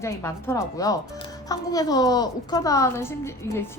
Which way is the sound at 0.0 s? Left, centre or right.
Centre.